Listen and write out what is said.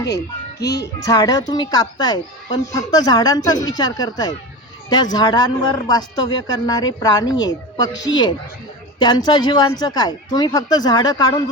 सांगेल की झाडं तुम्ही कापतायत, पण फक्त झाडांचाच विचार करतायत. त्या झाडांवर वास्तव्य करणारे प्राणी आहेत, पक्षी आहेत, त्यांचा जीवांचं काय? तुम्ही फक्त झाडं काढून.